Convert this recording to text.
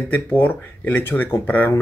Por el hecho de comprar una.